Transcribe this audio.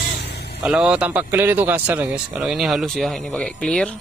Kalau tanpa clear itu kasar ya guys. Kalau ini halus ya, ini pakai clear.